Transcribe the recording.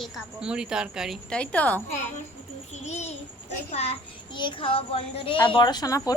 মুড়ি তরকারি, তাই তো? হ্যাঁ। ইয়ে খাওয়া বন্ধ রে। আর বড় সোনা।